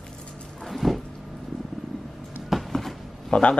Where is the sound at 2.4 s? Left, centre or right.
Centre.